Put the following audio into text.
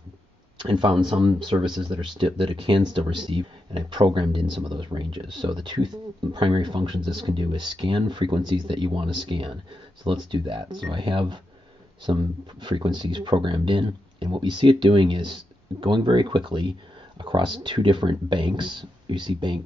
and found some services that it can still receive, and I programmed in some of those ranges. So the two primary functions this can do is scan frequencies that you want to scan. So let's do that. So I have some frequencies programmed in, and what we see it doing is going very quickly across two different banks. You see bank